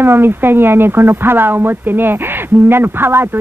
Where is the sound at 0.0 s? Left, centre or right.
Right.